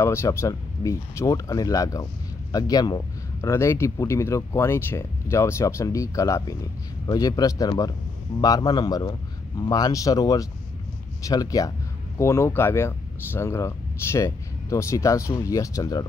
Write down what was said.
જવાબ છે option B, ચોટ અને લાઘવ. 11મો, હૃદય ટીપુટી મિત્રો કોની છે? જવાબ છે ઓપ્શન ડી, કલાપીની. હવે જે પ્રશ્ન નંબર 12મા નંબરનો, માનસરોવર છલક્યા કોનો કાવ્ય સંગ્રહ છે? તો સિતાંશુ યશચંદ્રનો.